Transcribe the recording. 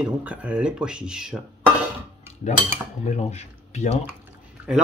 Et donc les pois chiches. Là, on mélange bien. Et là,